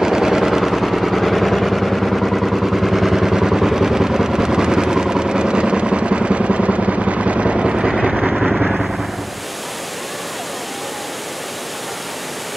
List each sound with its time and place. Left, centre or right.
0.0 s vehicle: centre; by 7.0 s right
7.1 s machine gun: right
7.5 s vehicle: right
7.9 s vehicle: centre